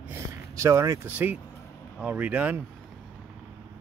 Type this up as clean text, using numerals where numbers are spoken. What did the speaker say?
So underneath the seat, all redone.